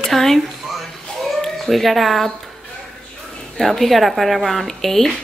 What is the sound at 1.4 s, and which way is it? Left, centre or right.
Speech, centre.